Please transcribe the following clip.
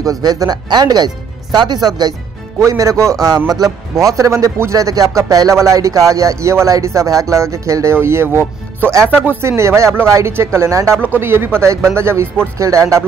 Request भेज देना। And guys साथ ही साथ गाइस कोई मेरे को मतलब बहुत सारे बंदे पूछ रहे थे कि आपका पहला वाला आईडी कहाँ गया, ये वाला आईडी सब हैक लगा के खेल रहे हो ये वो, तो ऐसा कुछ सीन नहीं है भाई, आप लोग आईडी चेक कर लेना। एंड आप लोग को तो ये भी पता है एक बंदा जब स्पोर्ट्स खेल रहा है एंड आप लोग।